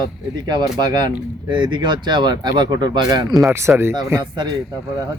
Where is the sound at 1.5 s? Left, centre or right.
Right.